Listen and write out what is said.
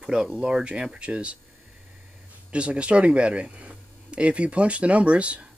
Put out large amperages, just like a starting battery. If you punch the numbers,